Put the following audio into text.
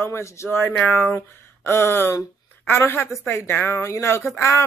Much joy now. I don't have to stay down, you know, because I